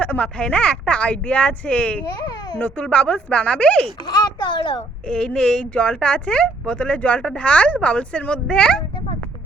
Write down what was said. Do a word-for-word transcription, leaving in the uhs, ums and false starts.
মাথায় না একটা আইডিয়া আছে। হ্যাঁ। নতুন বাবলস বানাবি? হ্যাঁ, চলো। এই নে, এই জলটা আছে, বোতলে জলটা ঢাল বাবলসের মধ্যে। বলতে পারছি।